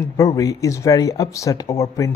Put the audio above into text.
Burry is very upset over Prince.